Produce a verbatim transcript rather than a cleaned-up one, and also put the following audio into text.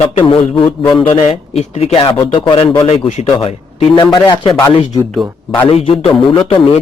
সবচেয়ে মজবুত বন্ধনে স্ত্রীকে আবদ্ধ করেন বলে ঘোষিত হয়। তিন নম্বরে আছে বালিশ যুদ্ধ। বালিশ যুদ্ধ মূলত মেয়ে।